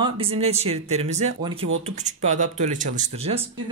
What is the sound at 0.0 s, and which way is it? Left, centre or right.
Speech, centre.